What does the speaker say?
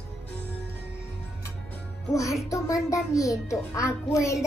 Cuarto mandamiento, acuérdate.